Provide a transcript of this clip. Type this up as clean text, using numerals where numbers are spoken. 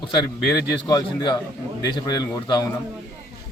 ఒకసారి బేరేజ్ చేసుకోవాల్సిందిగా దేశ ప్రజలను కోరుతా ఉన్నాం.